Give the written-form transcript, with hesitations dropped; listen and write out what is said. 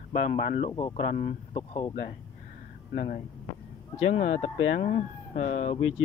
បើមិនបានលក់ក៏គ្រាន់ទុកហូបដែរហ្នឹងហើយ។ អញ្ចឹងតាពាំងវាជា